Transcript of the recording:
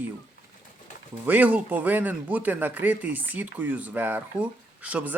Вигул повинен бути накритий сіткою зверху, щоб